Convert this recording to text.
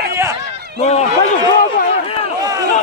Não, faz o gol, mano!